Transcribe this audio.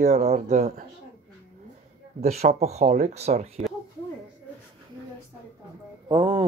Here are the shopaholics are here. Oh,